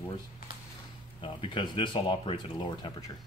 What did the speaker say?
Because this all operates at a lower temperature.